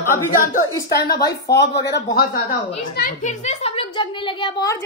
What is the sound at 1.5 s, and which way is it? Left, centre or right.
Speech, left.